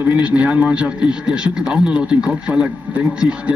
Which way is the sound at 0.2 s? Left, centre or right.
Centre.